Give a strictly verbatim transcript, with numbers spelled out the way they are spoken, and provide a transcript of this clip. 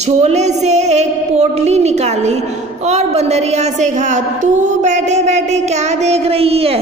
झोले से एक पोटली निकाली और बंदरिया से कहा, तू बैठे बैठे क्या देख रही है?